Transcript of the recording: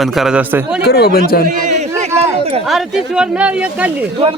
बंद करायचं असतंय. करू का बंद चालू? अरे ती एक खाल्ली.